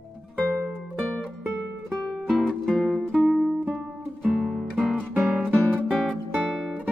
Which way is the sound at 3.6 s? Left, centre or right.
Centre.